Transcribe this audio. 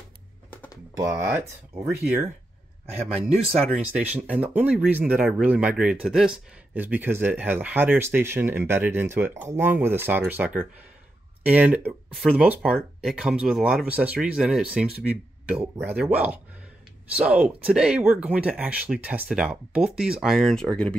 But over here, I have my new soldering station, and the only reason that I really migrated to this is because it has a hot air station embedded into it along with a solder sucker. And for the most part, it comes with a lot of accessories and it seems to be built rather well. So today we're going to actually test it out. Both these irons are going to be